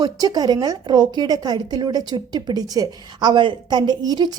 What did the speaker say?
കൊച്ചു കരങ്ങൾ റോക്കിയുടെ കഴുത്തിലൂടെ ചുറ്റിപ്പിടിച്ച് അവൾ തന്റെ ഇരു